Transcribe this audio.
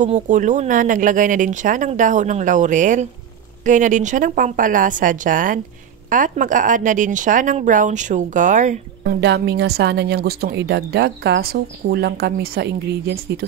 Kumukulo na, naglagay na din siya ng dahon ng laurel. Lagay na din siya ng pampalasa dyan. At mag-a-add na din siya ng brown sugar. Ang dami nga sana niyang gustong idagdag, kaso kulang kami sa ingredients dito.